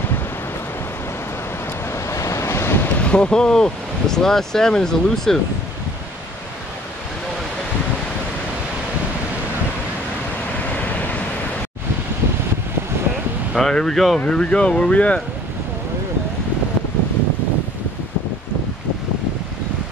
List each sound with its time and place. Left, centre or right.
2.0 s waves: left
3.0 s speech: centre
13.6 s speech: centre
14.2 s speech: centre